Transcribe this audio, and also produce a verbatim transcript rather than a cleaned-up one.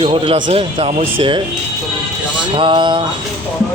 Hotel আছে, নাম হচ্ছে শাহ।